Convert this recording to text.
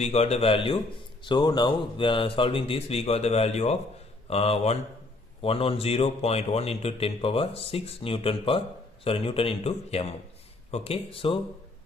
We got the value. So now solving this, we got the value of 110.1 into 10 power 6 Newton into mm. Okay, so